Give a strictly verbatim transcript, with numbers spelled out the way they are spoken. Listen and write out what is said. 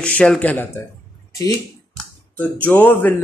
Shell कहलाता है। ठीक, तो जो।